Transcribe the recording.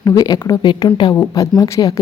నువ్వు ఎక్కడో పెట్టుంటావు. పద్మాక్షి అక్క.